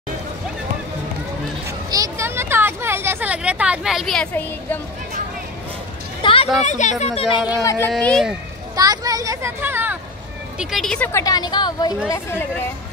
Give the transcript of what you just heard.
एकदम ना ताजमहल जैसा लग रहा है, ताजमहल भी ऐसा ही एकदम। ताजमहल जैसा तो नहीं, मतलब कि ताजमहल जैसा था ना टिकट ये सब कटाने का, वही वैसे लग रहा है।